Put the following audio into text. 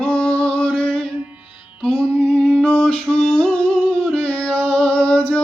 ভরে পুণ্য সুরে আজ।